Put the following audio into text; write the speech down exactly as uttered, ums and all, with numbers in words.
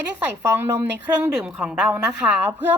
ได้ใส่ฟองนมในเครื่องดื่มของเรานะคะ เพื่อ